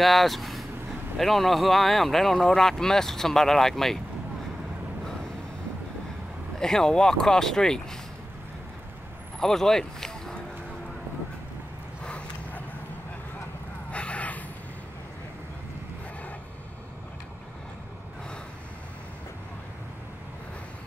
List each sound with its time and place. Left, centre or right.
0.0 s speech: centre
6.6 s speech: centre
9.4 s speech: centre
13.9 s gasp: centre